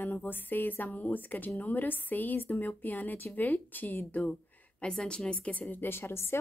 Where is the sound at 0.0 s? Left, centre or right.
Left.